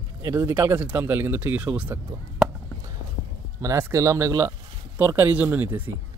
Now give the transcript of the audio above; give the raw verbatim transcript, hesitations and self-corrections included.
এটা যদি কালকে ছিটতাম তাহলে কিন্তু ঠিকই সবুজ থাকতো। মানে আজকে হলো আমরা এগুলো তরকারির জন্য নিতেছি।